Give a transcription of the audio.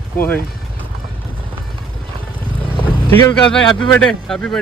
कौन है? ठीक है विकास भाई, happy birthday, happy birthday.